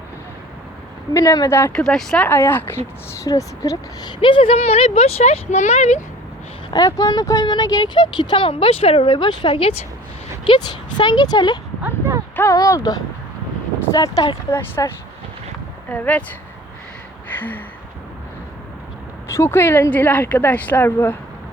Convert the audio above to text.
Binemedi arkadaşlar. Ayağı kırık. Şurası kırık. Neyse tamam, orayı boş ver. Normal bin. Ayaklarını koymana gerek yok ki. Tamam, boş ver orayı, boş ver, geç. Geç. Sen geç Ali. Tamam, oldu. Düzeltti arkadaşlar. Evet. Çok eğlenceli arkadaşlar bu.